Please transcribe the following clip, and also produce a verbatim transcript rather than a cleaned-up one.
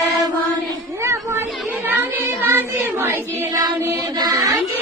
भने। मैकी लाउने बाँकी, मैकी लाउने बाँकी।